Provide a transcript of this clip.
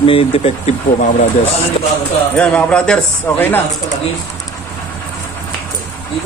May defective po mga brothers. Ayan mga brothers, okay na.